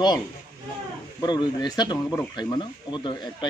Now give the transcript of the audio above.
Dol borok register tongo, borok khlai mano, obo to ekta.